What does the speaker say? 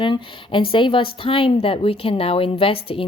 And save us time that we can now invest in.